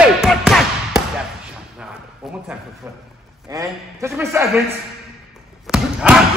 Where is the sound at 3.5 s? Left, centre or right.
Centre.